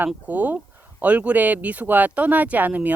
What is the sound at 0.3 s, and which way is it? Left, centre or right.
Speech, right.